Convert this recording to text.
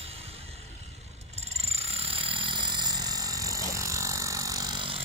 (no speech)